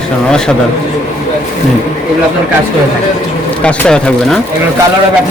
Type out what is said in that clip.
অসাধারণ। এগুলো আপনার কাজ করে থাকে। কাজ করা থাকবে না? এগুলো কালার হবে।